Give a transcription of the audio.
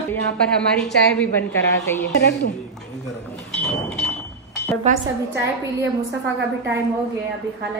यहाँ पर हमारी चाय भी बनकर आ गई है, रख दूँ। और बस अभी चाय पी लिया, मुस्तफ़ा का भी टाइम हो गया है। अभी खाला।